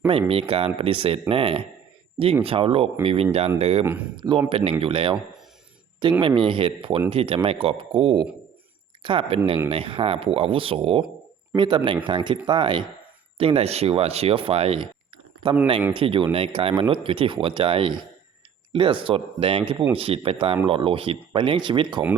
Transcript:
ไม่มีการปฏิเสธแน่ ยิ่งชาวโลกมีวิญญาณเดิมรวมเป็นหนึ่งอยู่แล้ว จึงไม่มีเหตุผลที่จะไม่กอบกู้ ข้าเป็นหนึ่งในห้าผู้อาวุโส มีตำแหน่งทางทิศใต้ จึงได้ชื่อว่าเชื้อไฟ ตำแหน่งที่อยู่ในกายมนุษย์อยู่ที่หัวใจ เลือดสดแดงที่พุ่งฉีดไปตามหลอดโลหิตไปเลี้ยงชีวิตของมนุษย์